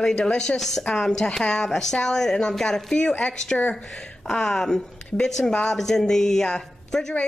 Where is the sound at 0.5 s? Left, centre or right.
Centre.